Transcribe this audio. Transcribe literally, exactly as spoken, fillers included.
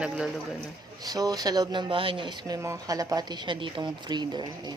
Nagluluga na. So, sa loob ng bahay niya is may mga kalapati siya ditong breeder. Ayan.